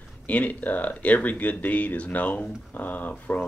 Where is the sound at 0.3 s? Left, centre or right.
Left.